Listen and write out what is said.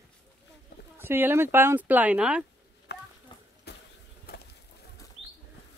So julle moet by ons bly, né?